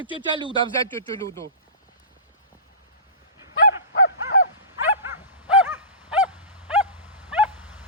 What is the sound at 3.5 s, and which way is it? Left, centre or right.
Dog, left.